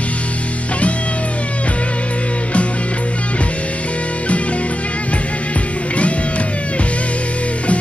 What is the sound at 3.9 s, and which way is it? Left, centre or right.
Music, left.